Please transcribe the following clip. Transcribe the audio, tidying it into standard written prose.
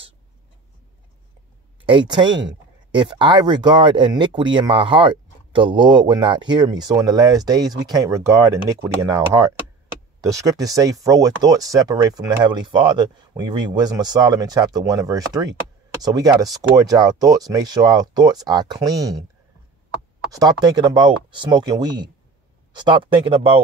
18. If I regard iniquity in my heart, the Lord will not hear me. So in the last days, we can't regard iniquity in our heart. The scriptures say froward thoughts separate from the Heavenly Father when you read Wisdom of Solomon chapter 1 and verse 3. So we got to scourge our thoughts. Make sure our thoughts are clean. Stop thinking about smoking weed. Stop thinking about